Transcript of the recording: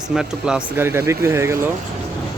Metro plus গাড়িটা বিক্রি হয়ে গেল।